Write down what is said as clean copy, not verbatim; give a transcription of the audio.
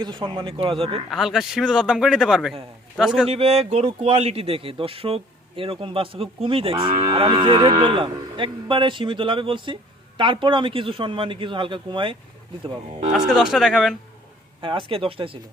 কিছু সম্মানী করা যাবে। হালকা সীমিত দরদাম করে নিতে পারবে। হ্যাঁ, গরু নিবে গরু কোয়ালিটি দেখে দর্শক এরকম বাচ্চা খুব কমই দেখছে। আর আমি যে রেট বললাম একবারে সীমিত লাভে বলছি, তারপর আমি কিছু সম্মানী কিছু হালকা কমায় দিতে পারবো। আজকে 10টা দেখাবেন? হ্যাঁ, আজকে 10টাই ছিল।